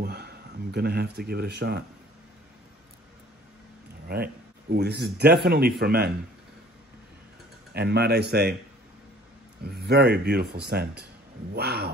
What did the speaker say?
I'm gonna have to give it a shot. All right. Ooh, this is definitely for men. And might I say, very beautiful scent. Wow.